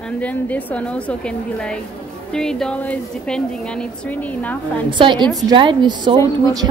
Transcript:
And then this one also can be like $3 depending, and it's really enough. And so it's dried with salt, which